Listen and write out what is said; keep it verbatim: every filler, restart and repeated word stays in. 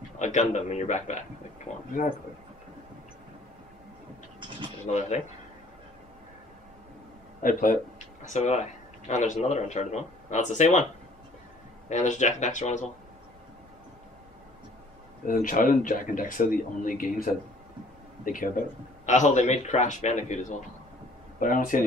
A Gundam in your backpack. Like, come on. Exactly. There's another thing. I'd play it. So would I. And there's another Uncharted one. Oh, it's the same one. And there's a Jak and Daxter one as well. Is Uncharted and Jak and Daxter the only games that they care about? Oh, they made Crash Bandicoot as well. But I don't see any.